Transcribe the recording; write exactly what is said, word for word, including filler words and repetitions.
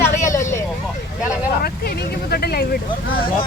അറിയാലോ അല്ലേ? ഉറക്കം എണീക്കുമ്പോ തൊട്ട് ലൈവ് ഇടും.